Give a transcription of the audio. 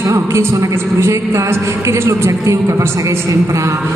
Quins són aquests projectes, quin és l'objectiu que persegueix sempre.